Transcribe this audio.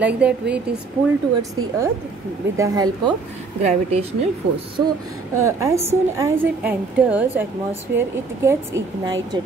Like that way it is pulled towards the earth with the help of gravitational force. So as soon as it enters atmosphere, it gets ignited.